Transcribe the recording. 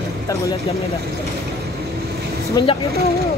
Ntar gue lihat jamnya dah. Semenjak itu.